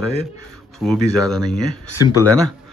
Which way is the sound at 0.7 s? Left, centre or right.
Centre.